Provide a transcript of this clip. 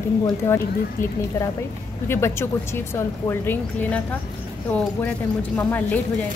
बोलते हैं, और एक भी क्लिक नहीं करा पाई क्योंकि बच्चों को चिप्स और कोल्ड ड्रिंक लेना था, तो बोल रहे थे मुझे मम्मा लेट हो जाएगा।